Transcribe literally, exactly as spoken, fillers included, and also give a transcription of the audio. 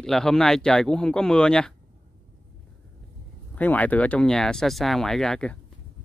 Là hôm nay trời cũng không có mưa nha. Thấy ngoại từ ở trong nhà xa xa ngoại ra kìa.